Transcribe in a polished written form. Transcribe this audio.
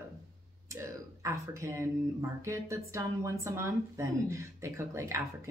African market that's done once a month, and they cook like African